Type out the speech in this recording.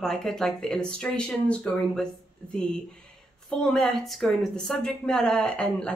Like it, like the illustrations going with the formats, going with the subject matter, and like